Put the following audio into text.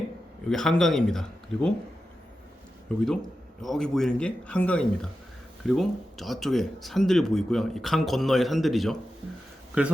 여기 한강입니다. 그리고 여기도 여기 보이는 게 한강입니다. 그리고 저쪽에 산들이 보이고요. 이 강 건너의 산들이죠. 그래서.